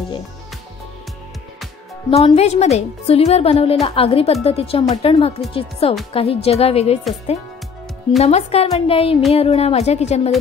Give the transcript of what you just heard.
नॉनव्हेजमध्ये चुलीवर बनवलेला आगरी पद्धतीच्या मटण भाकरीची चव काही जगावेगळीच असते. नमस्कार मंडळी, मी अरुणा, माझ्या किचनमध्ये.